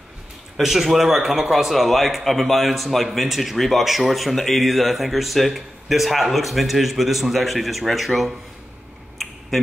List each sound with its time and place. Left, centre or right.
0.6 s speech: centre